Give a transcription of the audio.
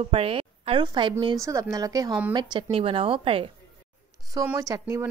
পাৰে আৰু 5 মিনিটছত আপোনালোকে হোমমেড চাটনি বনাব পাৰে। চ' মই চাটনি।